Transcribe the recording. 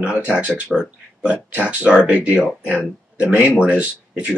Not a tax expert, but taxes are a big deal. And the main one is if you're